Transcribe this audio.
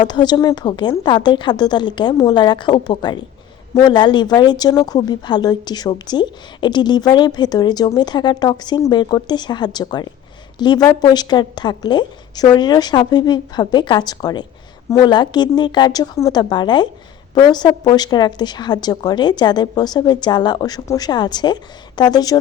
বদহজমে ভোগেন তাদের খাদ্য তালিকায় মূলা রাখা উপকারী। মূলা লিভারের জন্য খুবই ভালো একটি সবজি। এটি লিভারের ভেতরে জমে থাকা টক্সিন বের করতে সাহায্য করে। লিভার পরিষ্কার থাকলে শরীরও স্বাভাবিকভাবে কাজ করে। মূলা কিডনির কার্যক্ষমতা বাড়ায়, প্রস্রাব পরিষ্কার রাখতে সাহায্য করে। যাদের প্রস্রাবের জ্বালা ও সমস্যা আছে তাদের জন্য।